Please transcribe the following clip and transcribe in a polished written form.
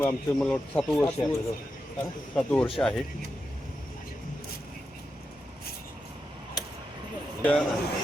आमचं मला वाटतं सातवं वर्ष आहे आपलं. सातवं वर्ष आहे.